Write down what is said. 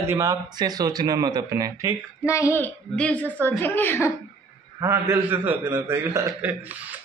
दिमाग से सोचना मत अपने, ठीक? नहीं, दिल से सोचेंगे। हाँ, दिल से सोचना, सही बात है।